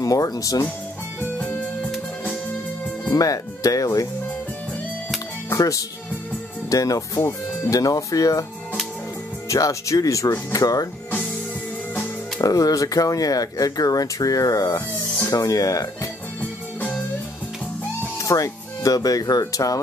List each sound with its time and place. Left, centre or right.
0.0 s speech: left
3.2 s speech: left
5.5 s speech: left
7.7 s speech: left
9.5 s speech: left
12.4 s speech: left
18.2 s speech: left